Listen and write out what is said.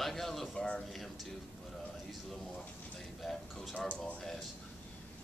I got a little fire in him too, but he's a little more laid back. Coach Harbaugh has.